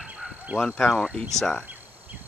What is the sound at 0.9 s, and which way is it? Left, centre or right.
Speech, centre.